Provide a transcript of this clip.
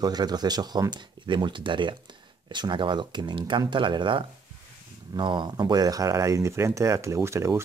Retroceso, home y de multitarea. Es un acabado que me encanta, la verdad. No puede dejar a nadie indiferente, al que le guste, le guste.